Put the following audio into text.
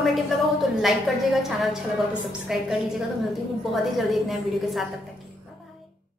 Informative लगा हो तो लाइक कर दीजिएगा, चैनल अच्छा लगा हो तो सब्सक्राइब कर लीजिएगा। तो मिलती हूँ बहुत ही जल्दी एक नए वीडियो के साथ, तब तक के लिए।